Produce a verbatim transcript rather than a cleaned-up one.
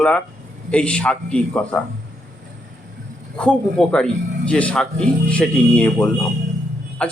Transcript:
এই শাকটির কথা, খুব উপকারী যে শাকটি, সেটি নিয়ে বললাম।